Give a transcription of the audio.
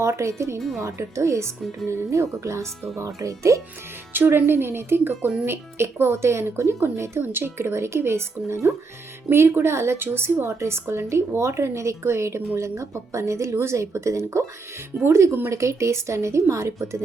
Water అయితే నేను వాటర్తో వేసుకుంటున్నానండి. ఒక గ్లాస్తో వాటర్ అయితే చూడండి, నేనైతే ఇంకా కొన్ని ఎక్కువ అవుతాయి అనుకుని కొన్ని అయితే ఉంచి ఇక్కడి వరకు వేసుకున్నాను. మీరు కూడా అలా చూసి వాటర్ వేసుకోవాలండి. వాటర్ అనేది ఎక్కువ వేయడం మూలంగా పప్పు అనేది లూజ్ అయిపోతుంది అనుకో, బూడిద గుమ్మడికాయ టేస్ట్ అనేది మారిపోతుంది.